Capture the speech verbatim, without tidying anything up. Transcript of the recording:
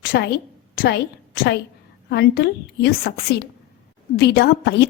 Try, try, try until you succeed. விடா பயிற்சி.